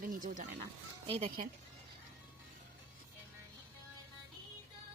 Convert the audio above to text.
নিজেও জানে না। এই দেখেন।